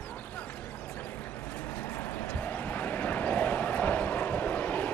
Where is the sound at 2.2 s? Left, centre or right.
Left.